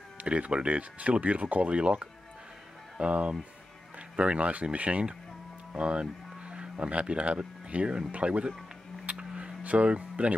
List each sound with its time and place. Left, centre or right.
0.2 s speech: right
9.1 s a sound: centre
9.6 s speech: right